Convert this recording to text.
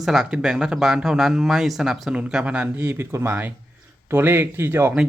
สลากกินแบ่งรัฐบาลเท่านั้นไม่สนับสนุนการพนันที่ผิดกฎหมาย ตัวเลขที่จะออกใน